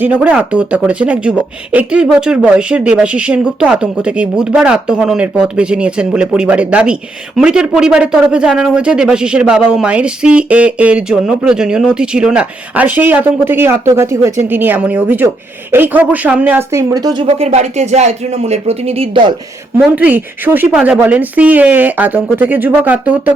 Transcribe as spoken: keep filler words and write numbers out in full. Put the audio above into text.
নগরে আত্মহত্যা করেছেন এক যুবক। একত্রিশ বছর বয়সের দেবাশিস সেনগুপ্ত আতঙ্ক থেকেই বুধবার আত্মহননের পথ বেছে নিয়েছেন বলে পরিবারের দাবি। মৃতের পরিবারের তরফে জানানো হয়েছে, দেবাশিসের বাবা ও মায়ের সিএ এর জন্য প্রয়োজনীয় নথি ছিল না, আর সেই আতঙ্ক থেকেই আত্মঘাতী হয়েছেন তিনি, এমনই অভিযোগ। এই খবর সামনে আসতেই মৃত যুবকের বাড়িতে যায় তৃণমূলের প্রতিনিধির দল। মন্ত্রী শশী পাঁজা বলেন, সিএ আতঙ্ক থেকে যুবক আত্মহত্যা।